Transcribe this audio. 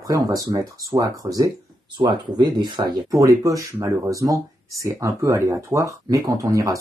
Après, on va se mettre soit à creuser, soit à trouver des failles. Pour les poches, malheureusement, c'est un peu aléatoire, mais quand on ira